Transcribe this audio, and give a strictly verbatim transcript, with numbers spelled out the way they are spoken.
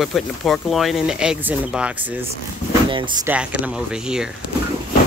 We're putting the pork loin and the eggs in the boxes and then stacking them over here.